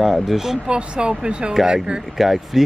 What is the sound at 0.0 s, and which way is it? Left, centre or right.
Speech, centre.